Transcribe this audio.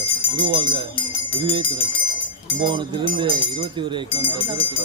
குரு வாழ்க, குருவே துணை. கும்பகோணத்திலிருந்து 21 கிலோமீட்டர் தூரத்தில்.